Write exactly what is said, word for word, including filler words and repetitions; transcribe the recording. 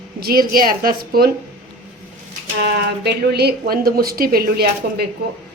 ಜೀರಿಗೆ ಅರ್ಧ ಸ್ಪೂನ್, ಬೆಳ್ಳುಳ್ಳಿ ಒಂದು ಮುಷ್ಟಿ ಬೆಳ್ಳುಳ್ಳಿ ಹಾಕ್ಕೊಬೇಕು.